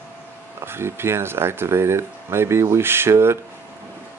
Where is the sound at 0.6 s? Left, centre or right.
Right.